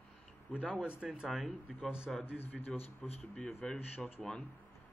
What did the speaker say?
Without wasting time, because this video is supposed to be a very short one.